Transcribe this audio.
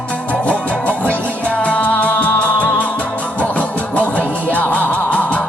호야 호야.